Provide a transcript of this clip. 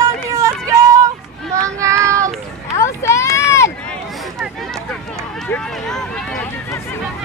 Down here, let's go! Come on, girls! Allison!